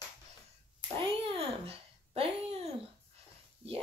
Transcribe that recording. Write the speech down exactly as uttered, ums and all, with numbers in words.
Bam! Bam!